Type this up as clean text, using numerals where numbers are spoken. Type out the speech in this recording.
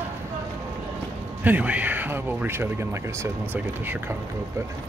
Anyway, I will reach out again, like I said, once I get to Chicago, but